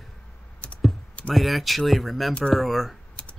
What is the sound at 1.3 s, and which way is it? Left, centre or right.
Speech, centre.